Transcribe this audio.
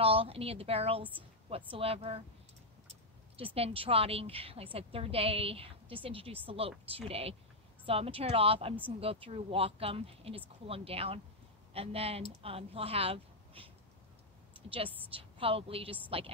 All any of the barrels whatsoever. Just been trotting, like I said, third day, just introduced the lope today. So I'm gonna turn it off. I'm just gonna go through, walk him, and just cool him down. And then he'll have just probably just like